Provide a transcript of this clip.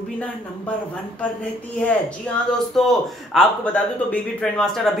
Rubina number 1 पर रहती है। जी हाँ दोस्तों, आपको बता दूं तो बीबी ट्रेंड मास्टर अभी